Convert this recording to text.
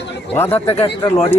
বাঁধা থেকে একটা লরি।